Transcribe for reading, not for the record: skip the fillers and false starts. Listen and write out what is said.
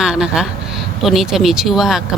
ากๆนะคะ ตัวนี้จะมีชื่อว่าก